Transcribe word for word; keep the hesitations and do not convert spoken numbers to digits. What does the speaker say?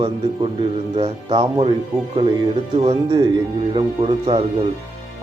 வந்து கொண்டிருந்த தாமரை பூக்களை எடுத்து வந்து எங்களிடம் கொடுத்தார்கள்.